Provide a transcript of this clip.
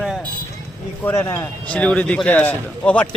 ই করে না। শিলিগুড়ির দিক থেকে আসছিল। ওভারটেক।